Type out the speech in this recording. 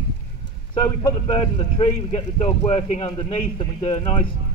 So we put the bird in the tree, we get the dog working underneath, and we do a nice